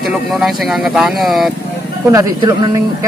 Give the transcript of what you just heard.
Celupno nang sing anget-anget. Kok nanti celupno ning.